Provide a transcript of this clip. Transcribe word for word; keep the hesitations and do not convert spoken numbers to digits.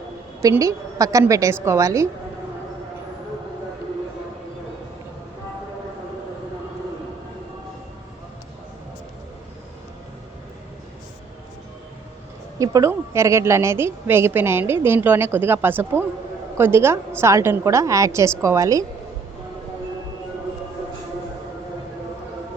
పిండి పక్కన పెట్టేసుకోవాలి. ఇప్పుడు ఎర్రగడ్డలు అనేది వేగిపోయినాయండి. దీంట్లోనే కొద్దిగా పసుపు, కొద్దిగా సాల్ట్ని కూడా యాడ్ చేసుకోవాలి.